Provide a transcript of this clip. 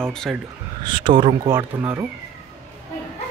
Out side store రూమ్కు వాడుతున్నారు.